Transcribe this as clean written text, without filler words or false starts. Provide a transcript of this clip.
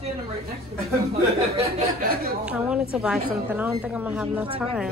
I wanted to buy something. I don't think I'm gonna have enough time.